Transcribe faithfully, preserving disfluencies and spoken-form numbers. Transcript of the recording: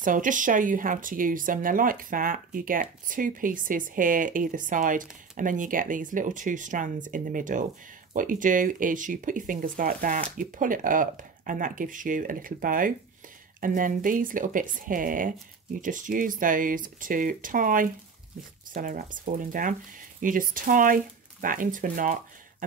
So I'll just show you how to use them. They're like that. You get two pieces here either side, and then you get these little two strands in the middle. What you do is you put your fingers like that, you pull it up, and that gives you a little bow. And then these little bits here, you just use those to tie. The cello wrap's falling down. You just tie that into a knot, and